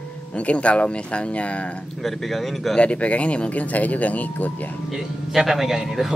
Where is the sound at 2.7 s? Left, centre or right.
Left.